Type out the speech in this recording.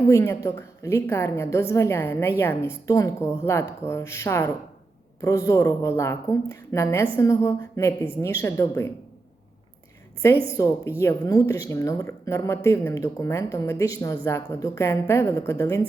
Виняток: лікарня дозволяє наявність тонкого гладкого шару прозорого лаку, нанесеного не пізніше доби. Цей СОП є внутрішнім нормативним документом медичного закладу КНП Великодолинська.